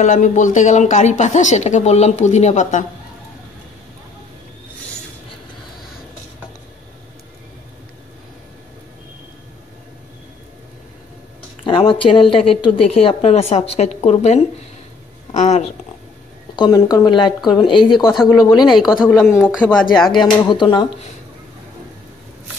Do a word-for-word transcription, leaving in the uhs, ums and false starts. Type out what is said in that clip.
আমি বলতে গেলাম কারি পাতা, সেটাকে বললাম পুদিনা পাতা। আর আমার চ্যানেলটাকে একটু দেখে আপনারা সাবস্ক্রাইব করবেন আর কমেন্ট করবেন, লাইক করবেন। এই যে কথাগুলো বলি না, এই কথাগুলো আমি মুখে বাজে, আগে আমার হতো না।